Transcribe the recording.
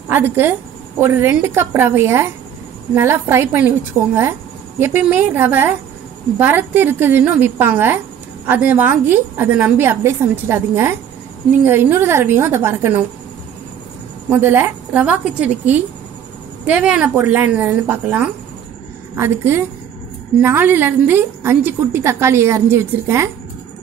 அதுக்கு ஒரு 2 கப் ரவையை நல்லா ஃப்ரை பண்ணி வச்சுக்கோங்க. எப்பயுமே ரவை வறுத்து இருக்குதுன்னு விற்பாங்க, அதை வாங்கி அதை நம்பி அப்படியே சமைச்சிடாதீங்க. நீங்கள் இன்னொரு தடவையும் அதை வறுக்கணும். முதல்ல ரவா கிச்சடிக்கு தேவையான பொருள்லாம் என்னென்னு பார்க்கலாம். அதுக்கு 4லேருந்து 5 குட்டி தக்காளியை அரிஞ்சு வச்சுருக்கேன்.